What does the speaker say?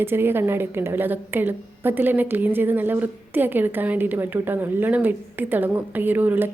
ചെറിയ കണ്ണാടിയൊക്കെ ഉണ്ടാവില്ല, അതൊക്കെ എളുപ്പത്തിൽ തന്നെ ക്ലീൻ ചെയ്ത് നല്ല വൃത്തിയാക്കി എടുക്കാൻ വേണ്ടിയിട്ട് പറ്റും കേട്ടോ. നല്ലോണം വെട്ടി തിളങ്ങും ഈ ഒരു ഉരുള.